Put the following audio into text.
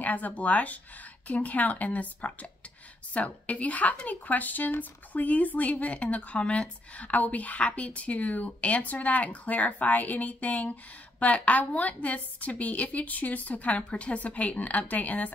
As a blush can count in this project. So if you have any questions, please leave it in the comments. I will be happy to answer that and clarify anything. But I want this to be, if you choose to kind of participate and update in this,